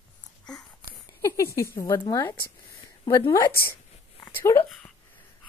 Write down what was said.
बदमाश, बदमाश, छोड़ो।